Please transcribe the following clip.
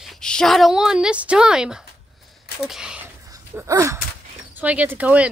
Shadow won this time. Okay. So I get to go in.